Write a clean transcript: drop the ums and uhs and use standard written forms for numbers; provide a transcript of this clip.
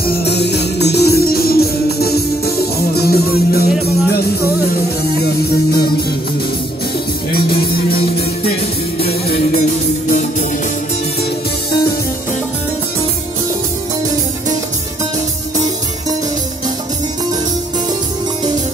Yanmış peşinde. Aman ben yandım, yandım, yandım, yandım, yandım. Ellerim memleketinde yandım, yandım.